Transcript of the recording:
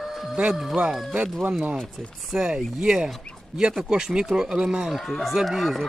В2, В12, С, Е. Є також мікроелементи: залізо,